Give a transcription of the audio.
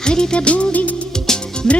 ഹരിതഭൂവിൽ.